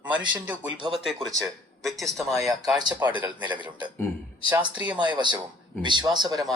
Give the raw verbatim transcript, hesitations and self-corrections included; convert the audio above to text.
മനുഷ്യന്റെ ഉത്ഭവത്തെക്കുറിച്ച് വ്യത്യസ്തമായ കാഴ്ചപ്പാടുകൾ നിലവിലുണ്ട്. ശാസ്ത്രീയമായ വശവും വിശ്വാസപരമായ.